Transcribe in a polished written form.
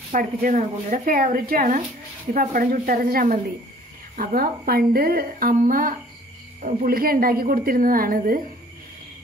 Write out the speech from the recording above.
പഠിപ്പിച്ചതാണ്. പുള്ളിയുടെ ഫേവറേറ്റ് ആണ് ഈ പപ്പടം ചുട്ടരച്ച ചമ്മന്തി. അപ്പോൾ പണ്ട് അമ്മ പുള്ളിക്ക് ഉണ്ടാക്കി കൊടുത്തിരുന്നതാണിത്.